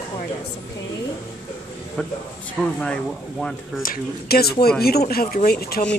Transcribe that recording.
Record us, okay? But suppose I want her to Guess what? You don't have the right to tell me.